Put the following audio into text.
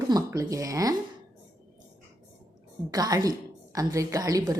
ಮಕ್ಕಳಿಗೆ ಗಾಳಿ ಅಂದರೆ ಗಾಳಿ ಬರುತ್ತೆ.